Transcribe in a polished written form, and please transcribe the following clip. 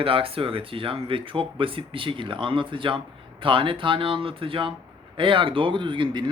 Dersi öğreteceğim ve çok basit bir şekilde anlatacağım. Tane tane anlatacağım. Eğer doğru düzgün dinlersen